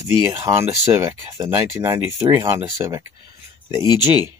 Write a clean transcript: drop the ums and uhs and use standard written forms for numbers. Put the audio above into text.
The Honda Civic, the 1993 Honda Civic, the EG.